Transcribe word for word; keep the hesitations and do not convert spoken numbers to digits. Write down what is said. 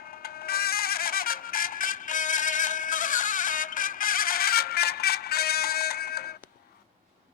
(no speech)